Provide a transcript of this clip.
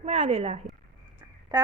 मिळालेला आहे.